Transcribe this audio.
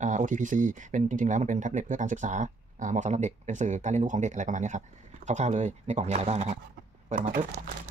OTPC เป็นจริงๆแล้วมันเป็นแท็บเล็ตเพื่อการศึกษาเหมาะสำหรับเด็กเป็นสื่อการเรียนรู้ของเด็กอะไรประมาณนี้ครับคร่าวๆเลยในกล่องมีอะไรบ้างนะฮะเปิดออกมาปุ๊บ